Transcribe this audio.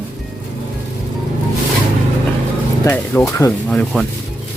ได้โลครึ่งเนาะทุกคน